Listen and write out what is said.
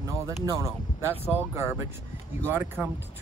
And all that. No, no, that's all garbage. You got to come to